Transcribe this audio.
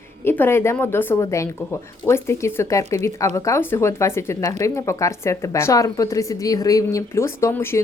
І перейдемо до солоденького. Ось такі цукерки від АВК, усього 21 гривня по картці АТБ. Шарм по 32 гривні, плюс в тому, що він